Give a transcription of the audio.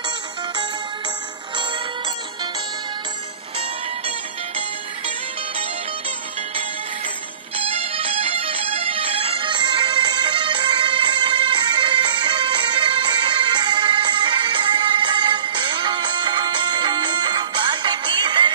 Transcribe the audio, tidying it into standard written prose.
(no speech)